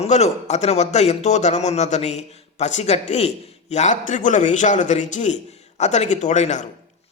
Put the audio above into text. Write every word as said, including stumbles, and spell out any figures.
దొంగలు అతని వద్ద ఎంతో ధనమున్నదని పసిగట్టి యాత్రికుల వేషాలు ధరించి అతనికి తోడైనారు.